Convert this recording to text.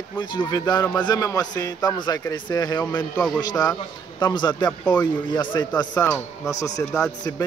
Muitos duvidaram, mas é mesmo assim, estamos a crescer, realmente estou a gostar. Estamos a ter apoio e aceitação na sociedade, se bem.